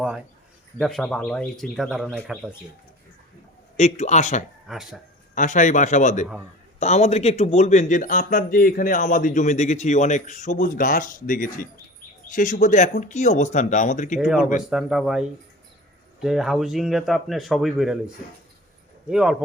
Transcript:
হয়, ব্যবসা ভালো হয়, এই চিন্তা ধারণায় খাটাচ্ছি। একটু আশায়, আশা। আশায় বা আশাবাদে। হ্যাঁ। তা আমাদেরকে একটু বলবেন যে আপনার যে এখানে আমাদের জমি দেখেছি, অনেক সবুজ ঘাস দেখেছি, সেই সুবাদে এখন কি অবস্থানটা আমাদেরকে একটু এই বলবেন। অবস্থানটা ভাই, যে হাউজিং এ তো আপনি সবই বেড়ে লইছে, এই অল্প।